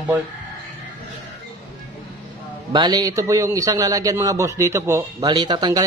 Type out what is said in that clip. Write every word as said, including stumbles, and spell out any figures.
Bolt. Bali, ito po yung isang lalagyan mga boss dito po. Bali, tatanggalin.